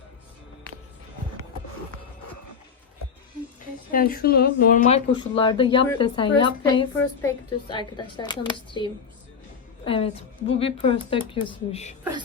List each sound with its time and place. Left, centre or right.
3.9 s a woman's voice: left